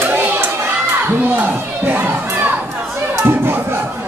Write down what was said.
Vamos lá, terra, pipoca.